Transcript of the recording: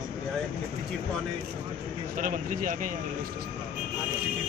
यहाँ deputy chief कौन है? सर, मंत्री जी आ गए यहाँ railway station. Deputy chief.